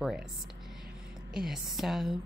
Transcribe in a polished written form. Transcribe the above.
Breast. It is so